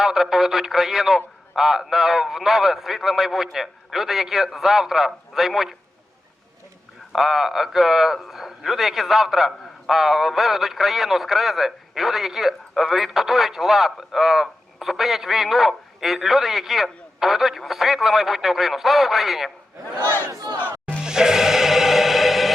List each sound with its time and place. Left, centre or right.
0.0 s a man's voice: centre
7.1 s a man's voice: centre
20.0 s battle cry: left
21.0 s music: centre